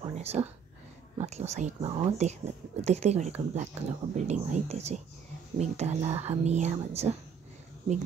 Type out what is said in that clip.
पर्नेछ। माथिल्लो साइड मा हो देख्दै गरेको ब्ल्याक कलर को बिल्डिङ है। त्यो चाहिँ मेघदाला हामिया भन्छ।